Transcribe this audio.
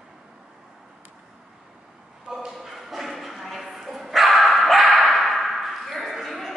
Nice. Yours do it.